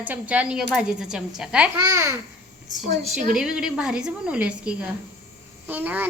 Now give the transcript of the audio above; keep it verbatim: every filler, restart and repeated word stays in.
चमचा आणि ह्यो भाजीचा चमचा काय? हा. शि- शिगडी बिगडी भारीच बनवलीस की ग. हे ना.